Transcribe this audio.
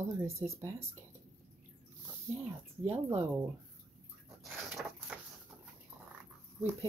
Color is his basket? Yeah, it's yellow. We picked.